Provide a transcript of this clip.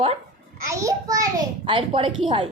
আয়ের পরে কি হয়?